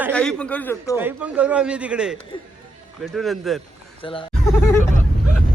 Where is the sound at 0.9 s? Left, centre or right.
Centre.